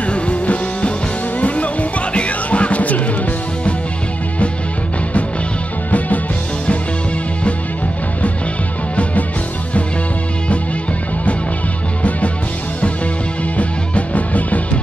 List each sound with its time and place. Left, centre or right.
0.0 s music: left
5.9 s music: left
13.6 s music: left